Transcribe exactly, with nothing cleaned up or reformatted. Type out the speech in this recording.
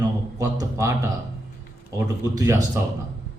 ఒక కొత్త పాట ఒకటి గుర్తు చేస్తా ఉన్నా.